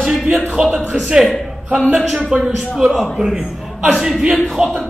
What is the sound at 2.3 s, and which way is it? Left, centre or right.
A man's voice, centre.